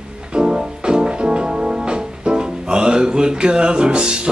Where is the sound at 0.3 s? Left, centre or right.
Right.